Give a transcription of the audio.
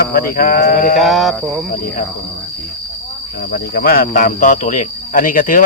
สวัสดีครับ สวัสดีครับผม สวัสดีครับผม วันนี้ก็มาตามต่อตัวเลข อันนี้ก็ถือ